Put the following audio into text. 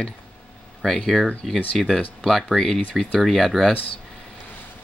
Right here, you can see the BlackBerry 8330 address.